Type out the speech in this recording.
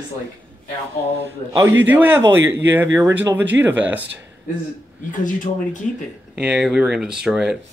Like all the. Oh, you do have all your. You have your original Vegeta vest. This is because you told me to keep it. Yeah, we were going to destroy it.